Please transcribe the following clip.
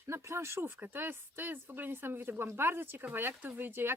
Na planszówkę. To jest w ogóle niesamowite. Byłam bardzo ciekawa, jak to wyjdzie, jak